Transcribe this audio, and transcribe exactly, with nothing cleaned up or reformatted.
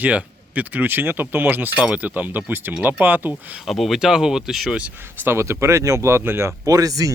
Є підключення, тобто можна ставити там, допустим, лопату або витягувати щось, ставити переднє обладнання. По резині.